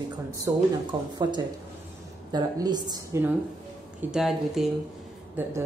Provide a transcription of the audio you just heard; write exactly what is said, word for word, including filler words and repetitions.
Consoled and comforted that at least, you know, he died within the, the